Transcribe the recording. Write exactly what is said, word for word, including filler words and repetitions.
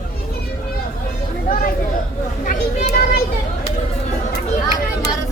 ডরাইছে।